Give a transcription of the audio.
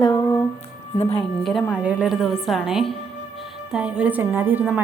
Hello, ഇന്ന് ഭയങ്കര മഴയുള്ളൊരു ദിവസമാണേ. ഒരു ചങ്ങാതി ഇരുന്ന്.